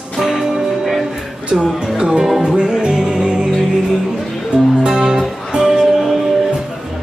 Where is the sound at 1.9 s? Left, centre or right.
Right.